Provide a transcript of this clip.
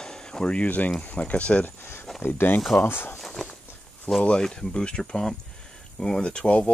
We're using, like I said, a Dankoff Flowlite booster pump. We went with a 12